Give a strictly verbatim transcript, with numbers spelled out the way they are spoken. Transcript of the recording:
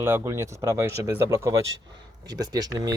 Ale ogólnie to sprawa jest, żeby zablokować w jakimś bezpiecznym miejscu.